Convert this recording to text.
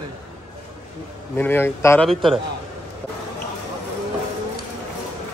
මෙන්න මේ වගේ තාරා බිත්තර.